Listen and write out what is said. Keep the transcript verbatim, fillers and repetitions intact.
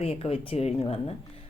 കറിയൊക്കെ വെച്ച് കഴിഞ്ഞ് വന്ന്.